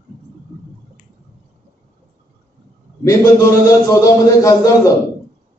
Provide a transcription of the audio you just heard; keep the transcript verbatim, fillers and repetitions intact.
मी पण दोन हजार चौदा मध्ये खासदार झालो.